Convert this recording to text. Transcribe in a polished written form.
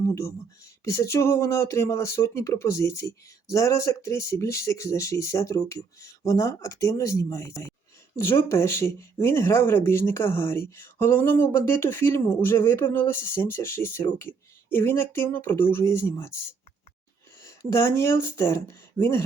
Дому. Після чого вона отримала сотні пропозицій. Зараз актрисі більше за 60 років. Вона активно знімається. Джо Пеші, він грав грабіжника Гаррі. Головному бандиту фільму уже виповнилося 76 років, і він активно продовжує зніматися. Даніел Стерн, він